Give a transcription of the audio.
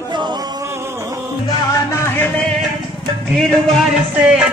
गाना हेले गिरवार से।